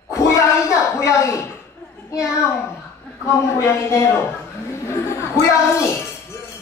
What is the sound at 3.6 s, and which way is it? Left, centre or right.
Speech, left.